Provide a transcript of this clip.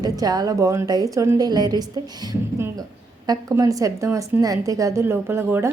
చాలా బాగుంటాయి. చూడండి, ఇలా ఇరిస్తే తక్కువ శబ్దం వస్తుంది. అంతేకాదు లోపల కూడా.